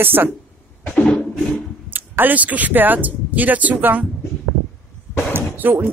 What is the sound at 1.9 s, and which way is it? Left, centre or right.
Speech, right.